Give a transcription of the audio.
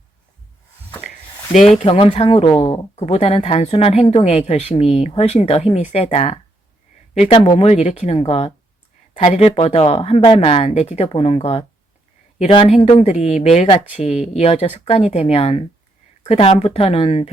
내 경험상으로 그보다는 단순한 행동의 결심이 훨씬 더 힘이 세다. 일단 몸을 일으키는 것, 다리를 뻗어 한 발만 내디뎌 보는 것, 이러한 행동들이 매일같이 이어져 습관이 되면 그 다음부터는.